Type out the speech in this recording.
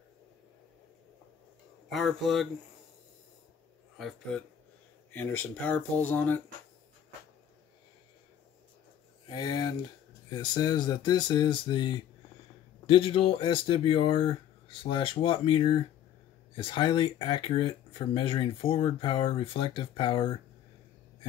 Power plug. I've put Anderson power poles on it. And it says that this is the digital SWR slash watt meter. Is highly accurate for measuring forward power, reflective power,